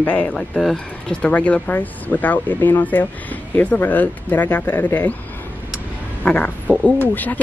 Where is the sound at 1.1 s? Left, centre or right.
Centre.